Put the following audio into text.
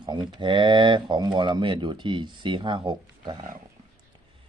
ของแท้ของวรเมธอยู่ที่4569